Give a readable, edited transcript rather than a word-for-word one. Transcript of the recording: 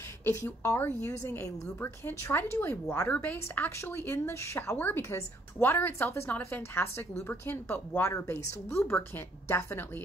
If you are using a lubricant, try to do a water-based actually in the shower, because water itself is not a fantastic lubricant, but water-based lubricant definitely